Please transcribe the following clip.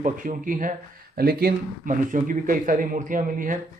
पक्षियों की हैं, लेकिन मनुष्यों की भी कई सारी मूर्तियां मिली हैं।